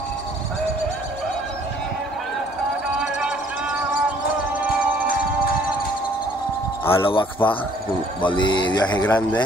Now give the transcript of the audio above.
Allahu Akbar, vol dir Dios es grande.